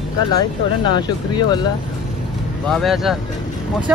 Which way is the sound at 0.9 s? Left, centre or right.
Centre.